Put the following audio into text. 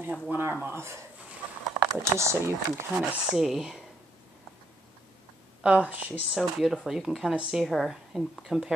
I have one arm off, but just so you can kind of see. Oh, she's so beautiful. You can kind of see her in comparison.